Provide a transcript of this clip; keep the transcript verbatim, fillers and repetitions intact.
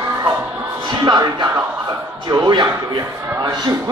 好，齐大人驾到，久仰久仰。啊，幸会。